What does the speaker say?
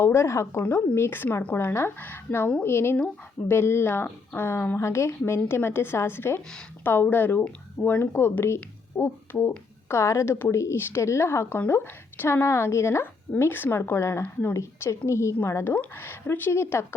Powder ಹಾಕ್ಕೊಂಡು mix ಮಾಡ್ಕೊಳ್ಳೋಣ. ನಾವು ಏನೇನು ಬೆಲ್ಲ, ಹಾಗೆ ಮೆಂತ್ಯ ಮತ್ತು ಸಾಸಿವೆ ಪೌಡರು, ಒಣಕೊಬ್ಬರಿ, ಉಪ್ಪು, ಖಾರದ ಪುಡಿ ಇಷ್ಟೆಲ್ಲ ಹಾಕ್ಕೊಂಡು ಚೆನ್ನಾಗಿ ಇದನ್ನು ಮಿಕ್ಸ್ ಮಾಡ್ಕೊಳ್ಳೋಣ. ನೋಡಿ, ಚಟ್ನಿ ಹೀಗೆ ಮಾಡೋದು. ರುಚಿಗೆ ತಕ್ಕ.